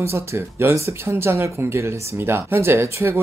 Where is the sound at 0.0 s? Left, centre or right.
Right.